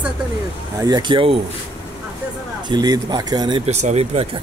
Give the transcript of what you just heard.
Sertanejo. Aí aqui é o... Artesanato. Que lindo, bacana, hein, pessoal? Vem pra cá.